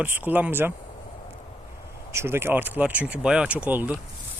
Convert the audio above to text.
Örtüsü kullanmayacağım. Şuradaki artıklar çünkü bayağı çok oldu.